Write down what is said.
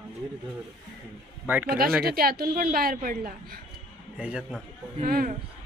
Bite. मग तर त्यातून पण बाहेर पडला. ह्याच्यात ना. हा.